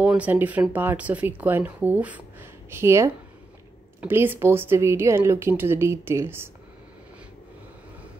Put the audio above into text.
Bones and different parts of equine hoof here. Please pause the video and look into the details.